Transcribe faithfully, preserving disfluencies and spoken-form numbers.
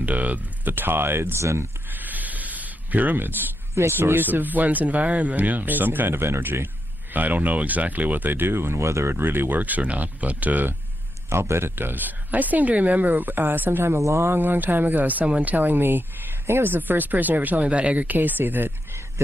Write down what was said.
Uh, the tides and pyramids. Making use of, of one's environment. Yeah, some kind of energy. I don't know exactly what they do and whether it really works or not, but uh, I'll bet it does. I seem to remember uh, sometime a long, long time ago, someone telling me, I think it was the first person who ever told me about Edgar Cayce, that